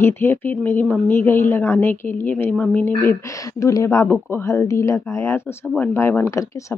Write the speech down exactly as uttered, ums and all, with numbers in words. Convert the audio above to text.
थे। फिर मेरी मम्मी गई लगाने के लिए, मेरी मम्मी ने भी दूल्हे बाबू को हल्दी लगाया। तो सब one by one करके सब।